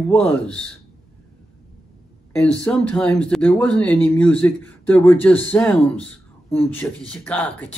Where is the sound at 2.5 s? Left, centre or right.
Centre.